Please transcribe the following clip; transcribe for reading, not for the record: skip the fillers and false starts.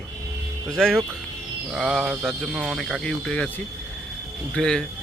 তো যাই হোক, তার জন্য অনেক আগেই উঠে গেছি। উঠে।